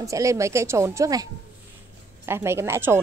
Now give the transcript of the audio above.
Em sẽ lên mấy cây chồn trước này. Đây, mấy cái mã chồn.